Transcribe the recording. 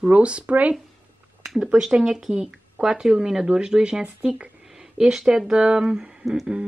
Rose Spray. Depois tenho aqui quatro iluminadores, dois em stick. Este é da...